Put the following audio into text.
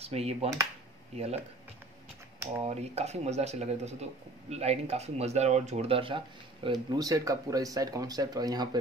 इसमें ये बंद, ये अलग, और ये काफ़ी मज़ेदार से लग रहा है दोस्तों। तो लाइटिंग काफ़ी मज़ेदार और जोरदार था। ब्लू सेट का पूरा इस साइड कॉन्सेप्ट और यहाँ पे।